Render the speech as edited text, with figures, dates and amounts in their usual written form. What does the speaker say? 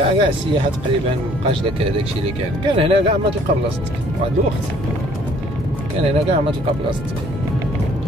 كاع السياحة تقريبا مابقاش داكشي اللي كان هنا، كاع ما تلقى بلاصتك واحد الوقت كان هنا كاع ما تلقى بلاصتك.